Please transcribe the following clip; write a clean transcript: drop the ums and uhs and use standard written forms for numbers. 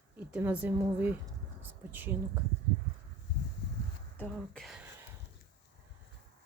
Йти на зимовий спочинок. Так.